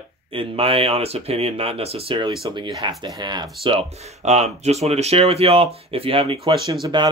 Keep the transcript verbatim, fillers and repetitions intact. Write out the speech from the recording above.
in my honest opinion, not necessarily something you have to have. So um, just wanted to share with y'all. If you have any questions about